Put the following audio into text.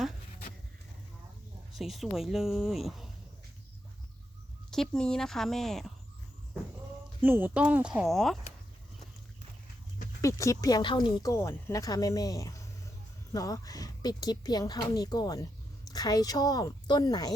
สวยๆเลย คลิปนี้นะคะแม่ หนูต้องขอ ปิดคลิปเพียงเท่านี้ก่อนนะคะแม่ๆเนาะปิดคลิปเพียงเท่านี้ก่อน ใครชอบต้นไหน